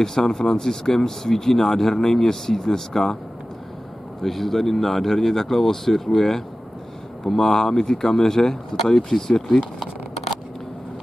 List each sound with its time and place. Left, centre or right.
0.0 s speech: centre
4.2 s speech: centre